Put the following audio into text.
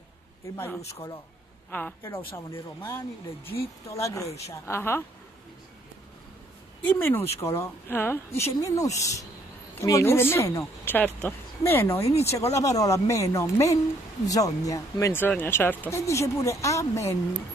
Il maiuscolo. Che lo usavano i Romani, l'Egitto, la Grecia. Il minuscolo dice minus, che vuol dire meno. Certo. Meno, inizia con la parola meno, menzogna. Menzogna, certo. E dice pure amen.